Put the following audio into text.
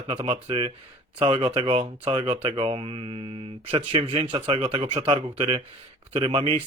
Na temat całego tego przedsięwzięcia, całego tego przetargu, który ma miejsce.